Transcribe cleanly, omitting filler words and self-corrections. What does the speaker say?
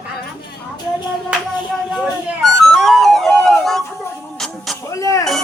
சொல்லு.